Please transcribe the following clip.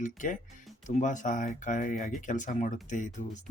ತುಂಬ ಸಹಾಯಕಾರಿಯಾಗಿ ಕೆಲಸ ಮಾಡುತ್ತೆ ಇದು.